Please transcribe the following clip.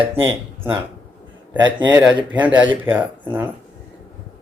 രാജ്ഞേ എന്നാണ്. രാജ്ഞേ രാജഭ്യാം രാജഭ്യ എന്നാണ്.